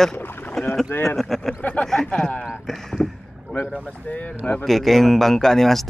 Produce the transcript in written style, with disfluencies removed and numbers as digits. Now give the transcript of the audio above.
Hello, Master. Okay, kayong bangka ni Master.